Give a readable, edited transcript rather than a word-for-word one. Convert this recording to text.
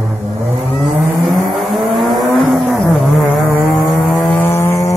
(no speech)